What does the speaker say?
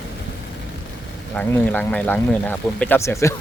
ล้างมือ ล้างไม้ ล้างมือนะครับผม ไปจับเสือก